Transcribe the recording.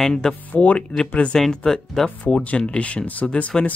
And the 4 represents the fourth generation. So this one is